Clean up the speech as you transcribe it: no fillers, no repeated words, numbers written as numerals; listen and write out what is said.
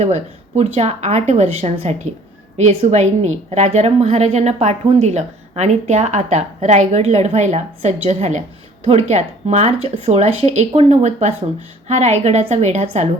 जवळ पुढच्या 8 वर्षांसाठी. येसुबाईंनी राजाराम महाराजांना पाठवून दिलं आणि त्या आता रायगड लढवायला सज्ज झाल्या. थोडक्यात मार्च 1689 पासून हा रायगडाचा वेढा चालू.